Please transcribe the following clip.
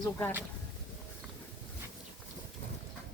Lugar.